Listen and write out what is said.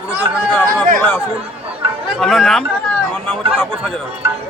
এখানকার আপনারা সবাই আসুন। আপনার নাম? আমার নাম হচ্ছে তাপস হাজরা।